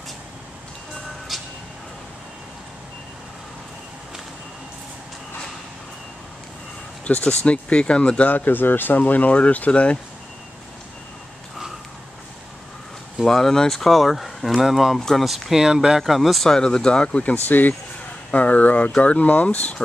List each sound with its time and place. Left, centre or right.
1.3 s a sound: centre
7.1 s speech: left
8.3 s speech: left
9.0 s speech: left
13.2 s speech: centre
15.0 s speech: centre
15.2 s speech: centre
16.1 s speech: centre
16.4 s speech: centre